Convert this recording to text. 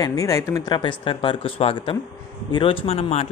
అండి, రైతుమిత్ర పెస్తర్ పార్కు స్వాగతం. ఈరోజు మనం